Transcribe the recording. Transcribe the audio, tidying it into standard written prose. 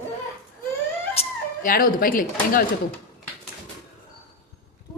ఏడవద్దు, పైకి లే. ఏం కావాలి చెప్పు.